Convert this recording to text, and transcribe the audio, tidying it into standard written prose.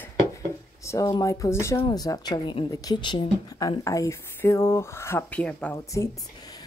So my position was actually in the kitchen and I feel happy about it.